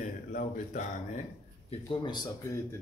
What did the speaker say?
Lauretane, che come sapete